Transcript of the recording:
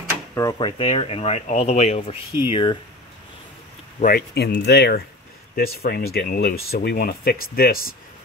Broke right there and right all the way over here, right in there, this frame is getting loose. So we want to fix this.